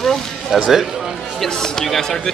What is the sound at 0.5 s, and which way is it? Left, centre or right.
Speech, centre.